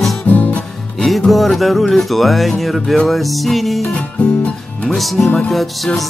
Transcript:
И гордо рулит лайнер бело-синий, мы с ним опять все.